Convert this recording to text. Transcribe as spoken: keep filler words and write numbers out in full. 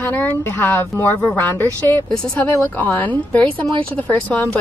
Pattern. They have more of a rounder shape. This is how they look on. Very similar to the first one, but